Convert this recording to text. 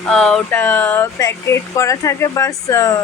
ওটা প্যাকেট করা থাকে, বাস।